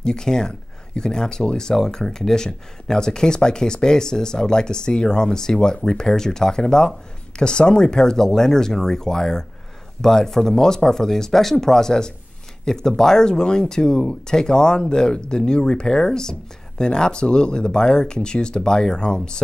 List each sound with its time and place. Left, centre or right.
0.0 s speech: centre